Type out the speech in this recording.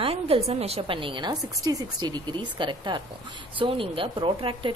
ஆங்கிள்ஸை measure பண்ணீங்கன்னா 60 60 decrease கரெக்டாக இருக்கும். ஸோ நீங்கள் ப்ரோட்ராக்டர்.